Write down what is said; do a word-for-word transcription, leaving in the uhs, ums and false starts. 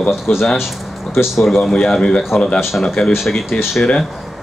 Beavatkozás a közforgalmú járművek haladásának elősegítésére.